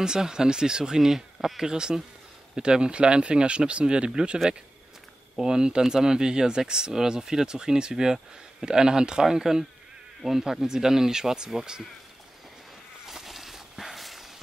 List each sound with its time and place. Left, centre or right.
0.0 s speech: centre
5.4 s speech: centre
13.0 s a sound: centre